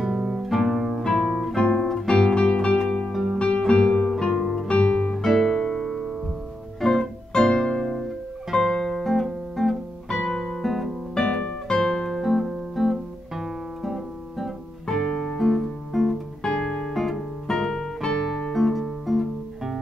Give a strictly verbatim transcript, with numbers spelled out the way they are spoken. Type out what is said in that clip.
(no speech)